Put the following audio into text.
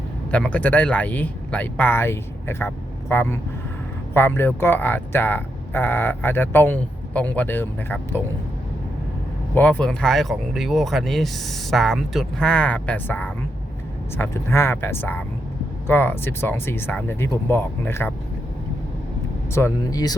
แต่มันก็จะได้ไหลไหลปลายนะครับ ความเร็วก็อาจจะตรงตรงกว่าเดิมนะครับ ตรง เพราะว่าเฟืองท้ายของ r e v o คันนี้ 3.583 3.583 ก็ 1243 อย่างที่ผมบอกนะครับ ส่วน e